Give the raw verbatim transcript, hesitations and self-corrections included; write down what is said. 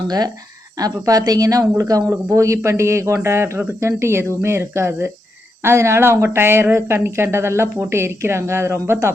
அப்போ பார்த்தீங்கன்னா உங்களுக்கு அவங்களுக்கு போகி பண்டிகை கொண்டாடுறதுக்குன்ட்டு எதுவுமே இருக்காது. அதனால அவங்க டயரு கண்ணி கண்டதெல்லாம் போட்டு எரிக்கிறாங்க. அது ரொம்ப தப்பு.